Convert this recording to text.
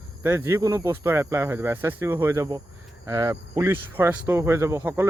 তে যিকোনো পষ্টৰ এপ্লাই হৈ যাব, SSCও হৈ যাব, পুলিচ ফৰেষ্টও হৈ যাব, সকলো।